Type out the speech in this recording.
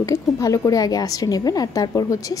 খুব ভালো করে আগে আঁচড়ে নেবেন, আর তারপর হচ্ছে